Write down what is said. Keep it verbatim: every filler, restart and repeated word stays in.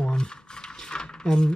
One. And